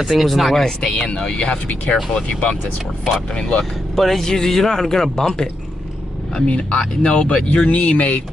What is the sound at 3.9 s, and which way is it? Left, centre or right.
Speech, centre.